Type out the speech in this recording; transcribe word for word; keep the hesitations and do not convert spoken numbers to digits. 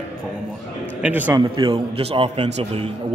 For one more. And just on the field, just offensively,